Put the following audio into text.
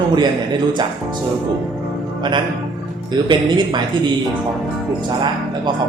โรงเรียนเนี่ยได้รู้จักโซโดกุ เพราะนั้นถือเป็นนิมิตหมายที่ดีของกลุ่มสาระและก็ของ